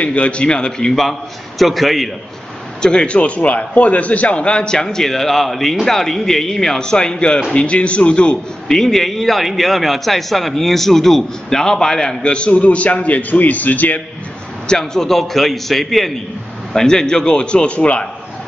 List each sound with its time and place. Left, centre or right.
0.0 s a man's voice: left; by 2.0 s centre
2.8 s a man's voice: centre; by 14.0 s left
14.7 s a man's voice: centre